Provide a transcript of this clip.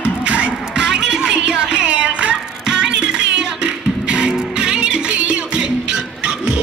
I need to see your hands up. I need to see you. I need to see you.